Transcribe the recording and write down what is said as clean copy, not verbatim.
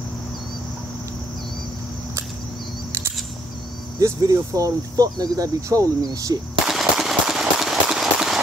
This video for all them fuck niggas that be trolling me and shit.